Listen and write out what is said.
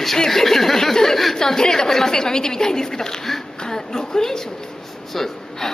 その照れた小島選手も見てみたいんですけど、6連勝です。そうですね。